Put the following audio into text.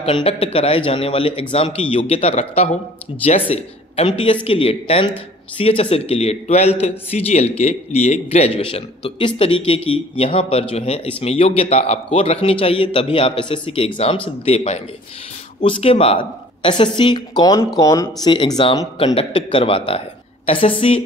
Conduct कराए जाने वाले एग्जाम की योग्यता रखता हो, जैसे MTS के लिए 10th, CHSL के लिए 12th, CGL के लिए ग्रेजुएशन। तो इस तरीके की यहाँ पर जो है इसमें योग्यता आपको रखनी चाहिए, तभी आप SSC के एग्जाम्स दे पाएंगे। उसके बाद SSC कौन कौन से एग्जाम कंडक्ट करवाता है। SSC